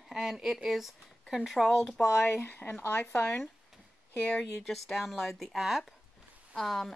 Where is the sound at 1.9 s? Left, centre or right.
Left.